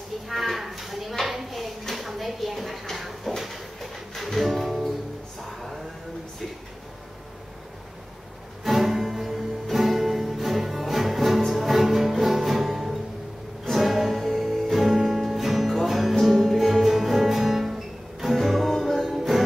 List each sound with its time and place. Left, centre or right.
0.3 s speech: centre
1.2 s a sound: centre
8.6 s music: centre